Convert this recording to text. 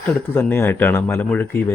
തൊട്ടടുത്ത് തന്നെയായിട്ടാണ് മലമുഴക്കി.